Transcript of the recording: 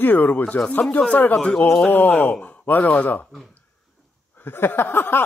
여러분 진짜 삼겹살 같은. 맞아 맞아.